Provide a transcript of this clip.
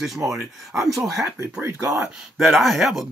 This morning. I'm so happy, praise God, that I have a